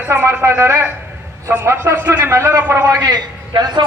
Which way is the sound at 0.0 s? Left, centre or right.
Right.